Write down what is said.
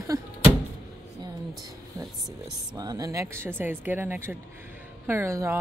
And let's see this one. An extra says get an extra $100.